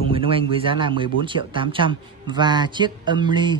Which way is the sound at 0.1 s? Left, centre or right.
Centre.